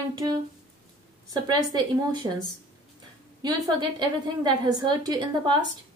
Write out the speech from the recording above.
To suppress their emotions. You will forget everything that has hurt you in the past.